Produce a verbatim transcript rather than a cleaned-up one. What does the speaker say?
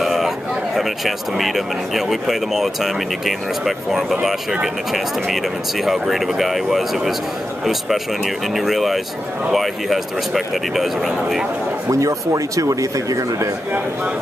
Uh, having a chance to meet him, and you know, we play them all the time, and you gain the respect for him. But last year, getting a chance to meet him and see how great of a guy he was, it was it was special, and you and you realize why he has the respect that he does around the league. When you're forty-two, what do you think you're gonna do?